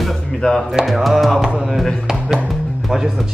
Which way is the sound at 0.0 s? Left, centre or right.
Centre.